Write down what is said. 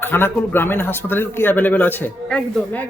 খানাকুল গ্রামীণ হাসপাতালে কি অ্যাভেলেবেল আছে? একদম।